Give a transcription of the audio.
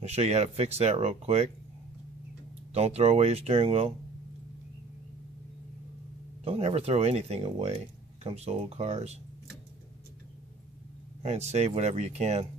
I'll show you how to fix that real quick. Don't throw away your steering wheel. Don't ever throw anything away when it comes to old cars. Try and save whatever you can.